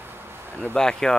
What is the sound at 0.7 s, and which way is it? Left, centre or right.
Speech, centre.